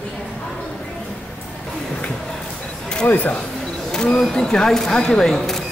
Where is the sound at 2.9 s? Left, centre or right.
Centre.